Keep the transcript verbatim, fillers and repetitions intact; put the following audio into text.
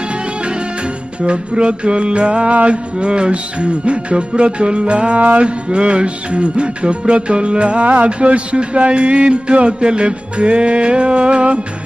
Το πρώτο λάθος σου, το πρώτο λάθος σου, το πρώτο λάθος σου θα είναι το τελευταίο.